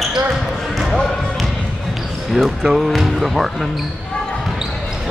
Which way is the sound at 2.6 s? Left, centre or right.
Centre.